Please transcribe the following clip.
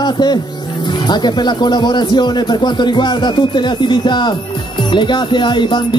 Anche per la collaborazione per quanto riguarda tutte le attività legate ai bambini.